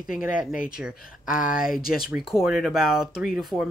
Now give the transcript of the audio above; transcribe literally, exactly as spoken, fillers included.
Anything of that nature. I just recorded about three to four.